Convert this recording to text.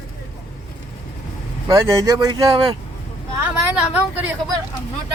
ભાઈ, દઈ દે પૈસા હવે. હા, મારે અમે શું કરીએ ખબર? આમ.